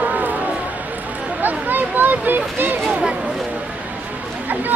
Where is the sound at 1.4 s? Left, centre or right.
Right.